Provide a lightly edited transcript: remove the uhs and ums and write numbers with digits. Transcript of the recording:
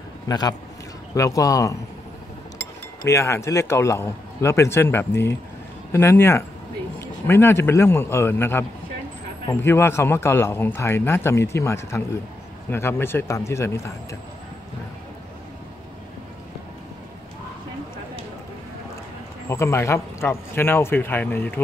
นะครับ แล้วก็ มีอาหารที่เรียกเกาเหลาแล้วเป็นเส้นแบบนี้ฉะนั้นเนี่ย ไม่น่าจะเป็นเรื่องบังเอิญนะครับ ผมคิดว่าคำว่าเกาเหลาของไทยน่าจะมีที่มาจากทางอื่นนะครับไม่ใช่ตามที่สันนิษฐานกัน พบกันใหม่ครับกับ Channel ฟิลไทยใน YouTube.